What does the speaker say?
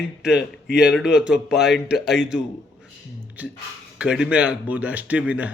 0.2 ಅಥವಾ 0.5 ಕಡಿಮೆ ಆಗ್ಬೋದು ಅಷ್ಟೇ ವಿನಃ.